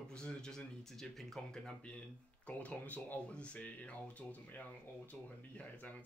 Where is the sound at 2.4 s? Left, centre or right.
Left.